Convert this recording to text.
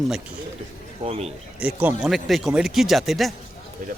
নাকি? কমই। এ কম, অনেকটাই কম। এটা কি জাত এটা? এটা।